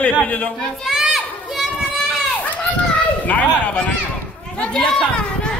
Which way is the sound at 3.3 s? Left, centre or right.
Left.